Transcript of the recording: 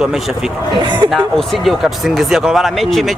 Wameshafika, na usije ukatusingizia kwamba bana mechi.